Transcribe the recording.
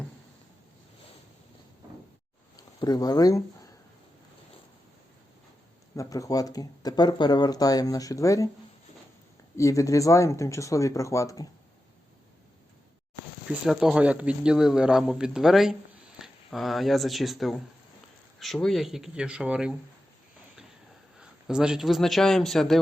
Приварив на прихватки. Тепер перевертаємо наші двері і відрізаємо тимчасові прихватки. Після того, як відділили раму від дверей, я зачистив шви, які я що варив. Значить, визначаємося, де.